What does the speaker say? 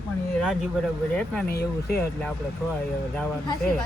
પણ એ રાજી બરાબર રહેતા ને એવું છે, એટલે આપણે થોડા જવાનું છે.